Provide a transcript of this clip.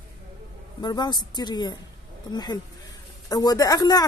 ب64 ريال. طب ما حلو، هو ده أغلى.